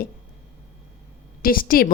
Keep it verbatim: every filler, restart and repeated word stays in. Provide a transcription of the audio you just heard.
Tasty.